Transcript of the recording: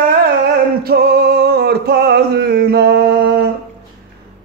Torpağına.